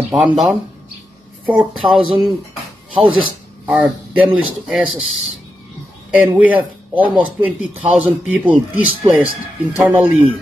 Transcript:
Burned down. 4,000 houses are demolished to ashes. And we have almost 20,000 people displaced internally.